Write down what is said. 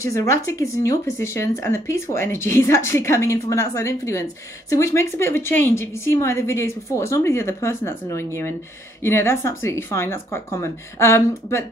Is erratic, is in your positions, and the peaceful energy is actually coming in from an outside influence. So which makes a bit of a change. If you see my other videos before, it's normally the other person that's annoying you, and you know, that's absolutely fine. That's quite common. But